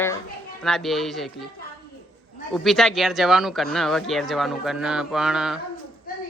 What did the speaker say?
ના, બે છે એકલી. ઊભી થાય, ઘેર જવાનું કર ને હવે, ઘેર જવાનું કર ને પણ.